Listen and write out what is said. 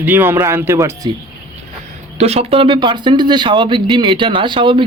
ডিম আমরা আনতে পারছি। তো 97% যে স্বাভাবিক ডিম এটা না, স্বাভাবিক।